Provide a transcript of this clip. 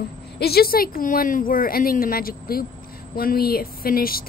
It's just like when we're ending the magic loop, when we finish.